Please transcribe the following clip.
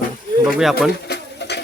बघूया आपण.